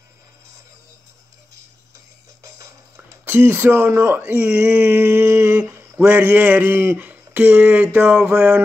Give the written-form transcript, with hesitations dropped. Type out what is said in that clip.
Ci sono i guerrieri che devono.